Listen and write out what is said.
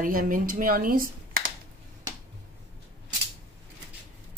है mint mayonnaise.